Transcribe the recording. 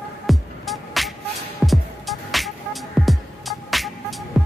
(no speech)